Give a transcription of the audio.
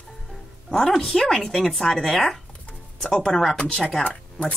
Well, I don't hear anything inside of there. Let's open her up and check out what's